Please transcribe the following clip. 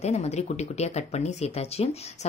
இந்த மாதிரி குட்டி குட்டியாக கட் பண்ணி சேர்த்தாச்சு.